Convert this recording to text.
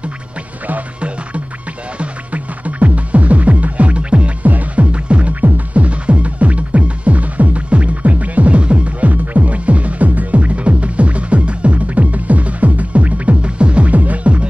Stop said that captain and thank you. Your contingent is ready located here, the boat. Destination.